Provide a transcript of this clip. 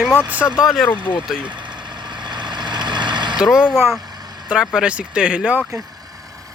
Займатися далі роботою. Дрова, треба пересікти гіляки.